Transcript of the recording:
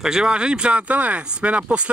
Takže vážení přátelé, jsme na poslední.